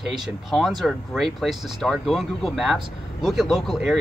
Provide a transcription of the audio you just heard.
Ponds are a great place to start. Go on Google Maps, look at local areas.